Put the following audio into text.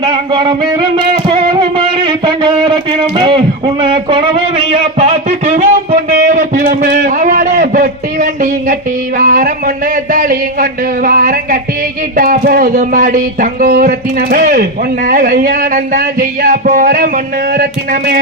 குணம் இருந்தா போதும் மாதிரி தங்க ரத்தினமே, உன்னை குணவதியா பாத்துக்குவோம் பொன்னே ரத்தினமே. அவனே பொட்டி வண்டியும் கட்டி வாரம் ஒண்ணு தளியும் கொண்டு வாரம் கட்டிக்கிட்டா போதும் அடி தங்கோரத்தினமே, பொண்ண கல்யாணம் தான் செய்ய போற பொண்ணு ரத்தினமே.